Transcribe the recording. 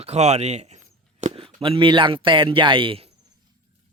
ข้อนี้ มันมีรังแตนใหญ่